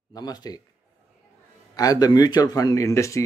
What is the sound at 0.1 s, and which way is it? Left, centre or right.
Speech, left.